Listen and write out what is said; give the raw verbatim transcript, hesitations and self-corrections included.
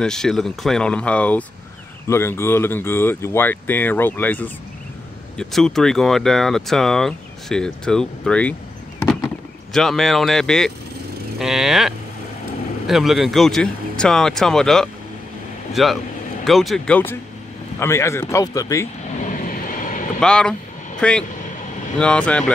And shit looking clean on them hoes. Looking good, looking good. Your white thin rope laces. Your two, three going down the tongue. Shit, two, three. Jump man on that bit. And him looking Gucci. Tongue tumbled up. Jump, Gucci, Gucci. I mean, as it's supposed to be. The bottom, pink. You know what I'm saying? Black.